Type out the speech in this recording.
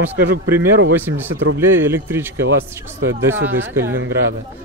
Вам скажу, к примеру, 80 рублей электричка «Ласточка» стоит до сюда из Калининграда.